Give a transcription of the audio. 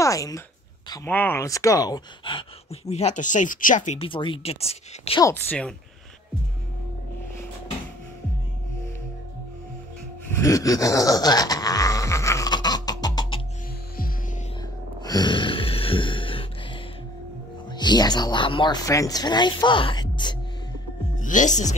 Time. Come on, let's go. We have to save Jeffy before he gets killed soon. He has a lot more friends than I thought. This is